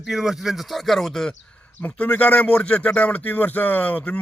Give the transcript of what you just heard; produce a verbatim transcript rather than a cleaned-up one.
तीन वर्ष त्यांचं सरकार होतं, मग तुम्ही का नाही मोर्चे त्या टायमाला तीन वर्ष तुम्ही?